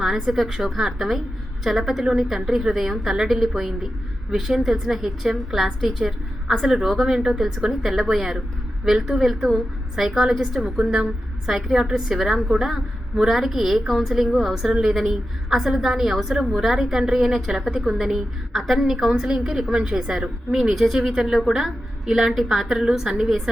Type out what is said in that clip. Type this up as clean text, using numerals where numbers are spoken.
మానసిక క్షోభ అర్థమై చలపతిలోని తండ్రి హృదయం తల్లడిల్లిపోయింది. విషయం తెలిసిన హెచ్ఎం, క్లాస్ టీచర్ అసలు రోగమేంటో తెలుసుకుని తెల్లబోయారు. వెళ్తూ వెళ్తూ సైకాలజిస్ట్ ముకుందం, సైక్రియాట్రిస్ట్ శివరాం కూడా మురారికి ఏ కౌన్సిలింగు అవసరం లేదని, అసలు దాని అవసరం మురారి తండ్రి అయిన చలపతికుందని అతన్ని కౌన్సిలింగ్కి రికమెండ్ చేశారు. మీ నిజ జీవితంలో కూడా ఇలాంటి పాత్రలు, సన్నివేశాలు.